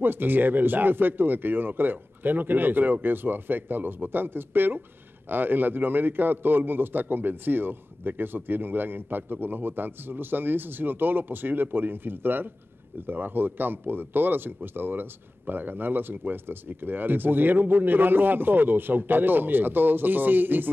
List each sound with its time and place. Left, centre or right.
0.0 s a man's voice: right